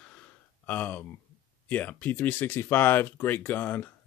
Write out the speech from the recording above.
Yeah, P365, great gun.